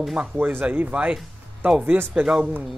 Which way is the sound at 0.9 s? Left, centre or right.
Right.